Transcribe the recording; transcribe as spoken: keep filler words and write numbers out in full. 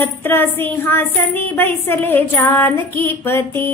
छत्र सिंहासनी बैसले जानकीपती.